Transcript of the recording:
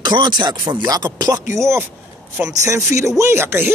Contact from you. I could pluck you off from 10 feet away. I could hit.